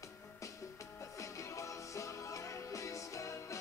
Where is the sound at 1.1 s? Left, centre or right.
Left.